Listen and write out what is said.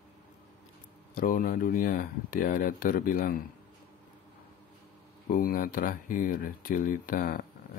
Rona dunia tiada terbilang. Bunga terakhir jelita.